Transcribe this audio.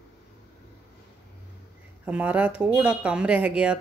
हमारा थोड़ा कम रह गया।